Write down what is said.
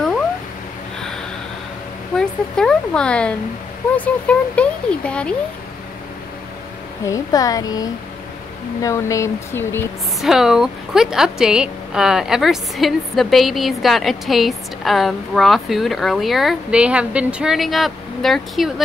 Where's the third one? Where's your third baby, Betty? Hey, buddy. No name cutie. So, quick update. Ever since the babies got a taste of raw food earlier, they have been turning up their cute